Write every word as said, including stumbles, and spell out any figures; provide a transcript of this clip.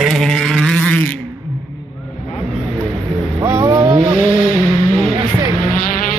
Oh, oh, oh.